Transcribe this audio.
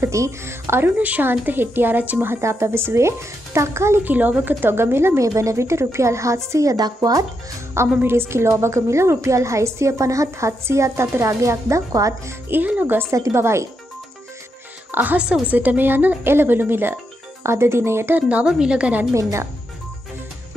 අරුණ ශාන්ත හෙට්ටිආරච්චි මහතා පැවසුවේ තක්කාලි කිලෝවක තොග මිල මේ වන විට රුපියල් 700 දක්වාත්, අමු මිරිස් කිලෝවක මිල රුපියල් 650ත් 700ත් අතර අගයක් දක්වාත් ඉහළ ගොස් ඇති බවයි. අහස උසටම යන එළවලු මිල. අද දිනයට නව මිල ගණන් මෙන්න.